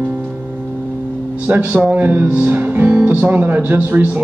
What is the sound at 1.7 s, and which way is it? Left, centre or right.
Speech, right.